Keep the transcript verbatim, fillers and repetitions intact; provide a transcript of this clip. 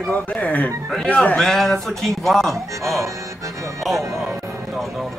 Go up there. Hurry up, man. That's a King Bomb. Oh. Oh, oh. No, no, no.